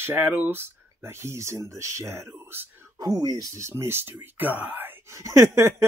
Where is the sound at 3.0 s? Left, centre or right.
Right.